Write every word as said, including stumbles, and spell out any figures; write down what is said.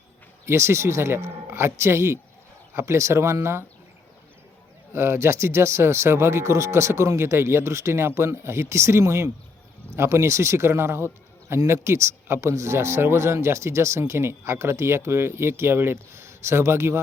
यशस्वी झाल्यात. आजच्याही आपल्या सर्वांना अ, जास्तीत जास्त सहभागी करून कसं करून घेता येईल या दृष्टीने आपण ही तिसरी मोहीम आपण यशस्वी करणार आहोत आणि नक्कीच आपण जा सर्वजण जास्तीत जास्त संख्येने अकरा ते एक वेळ एक या वेळेत सहभागी व्हा.